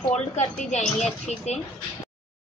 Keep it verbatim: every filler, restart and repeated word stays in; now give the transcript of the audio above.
Fold करते जाएंगे अच्छे से।